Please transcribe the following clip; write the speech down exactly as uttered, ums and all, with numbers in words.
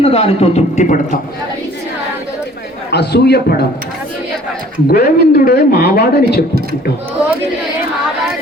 దానితో తృప్తి పడతాం, అసూయ పడం. గోవిందుడే మావాడని చెప్పుకుంటాం.